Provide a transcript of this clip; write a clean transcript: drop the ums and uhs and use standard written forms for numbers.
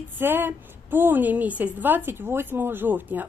Це повний місяць 28 жовтня.